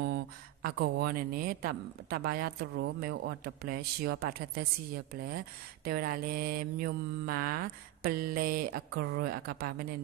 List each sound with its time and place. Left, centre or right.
0.0 s speech: right